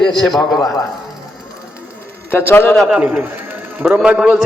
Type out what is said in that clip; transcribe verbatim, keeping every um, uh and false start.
সে ভগবান। তা চলেন আপনি। ব্রহ্মাকে বলছে।